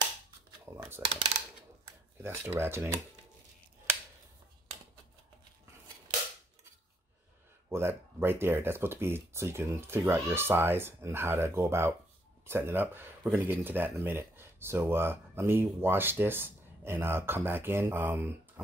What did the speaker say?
Hold on a second. Okay, that's the ratcheting. Well, that right there, that's supposed to be so you can figure out your size and how to go about setting it up. We're going to get into that in a minute. So let me wash this and come back in. I'm